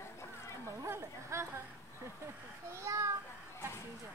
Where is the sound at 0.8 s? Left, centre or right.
Right.